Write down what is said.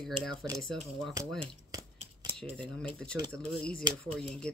Figure it out for themselves and walk away. Shit, they're gonna make the choice a little easier for you and get